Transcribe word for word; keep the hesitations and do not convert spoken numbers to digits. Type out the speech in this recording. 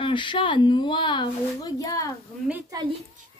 Un chat noir au regard métallique.